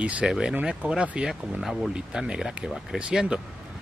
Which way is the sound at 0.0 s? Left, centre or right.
Centre.